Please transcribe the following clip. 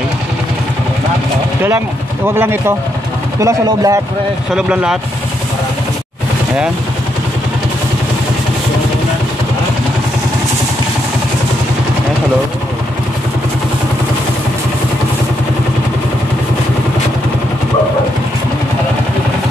Ito lang, huwag lang ito. Ito lang sa loob lahat. Sa loob lang lahat. Ayan. Ayan sa loob.